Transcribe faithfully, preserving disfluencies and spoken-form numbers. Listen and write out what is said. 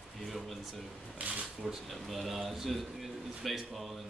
If it wasn't so I guess fortunate, but uh, it's just it's baseball, and.